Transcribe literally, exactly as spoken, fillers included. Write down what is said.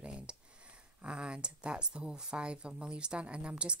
End. And that's the whole five of my leaves done, and I'm just